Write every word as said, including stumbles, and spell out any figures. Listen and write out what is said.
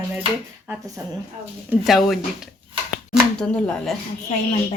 ಆತ ಸಣ್ಣ ಜಾವು ಒಂಜಿಟ್ಟು ಮಂತೊಂದುಲ್ಲ ಅಲ್ಲ. ಫ್ರೈ.